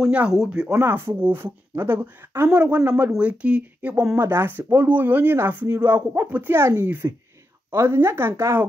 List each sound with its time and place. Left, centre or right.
0.1 s speech: centre
0.7 s speech: right
2.5 s speech: centre
4.2 s speech: right